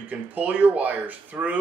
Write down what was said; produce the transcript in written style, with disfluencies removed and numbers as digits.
You can pull your wires through.